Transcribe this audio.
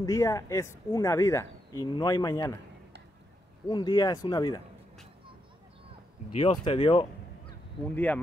Un día es una vida y no hay mañana. Un día es una vida. Dios te dio un día más.